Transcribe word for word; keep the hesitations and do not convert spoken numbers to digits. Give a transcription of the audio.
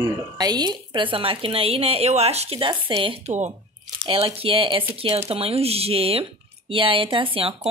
Aí, pra essa máquina aí, né, eu acho que dá certo, ó. Ela aqui é, essa aqui é o tamanho G. E aí tá assim, ó.